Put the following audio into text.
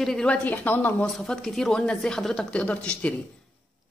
دلوقتي إحنا قلنا المواصفات كتير وقلنا إزاي حضرتك تقدر تشتري.